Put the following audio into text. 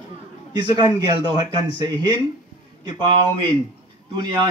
Hichu kahin geldoh khat kahin sei hin, kipa umin, tunia.